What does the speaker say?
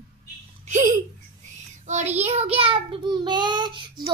और ये हो गया। अब मैं।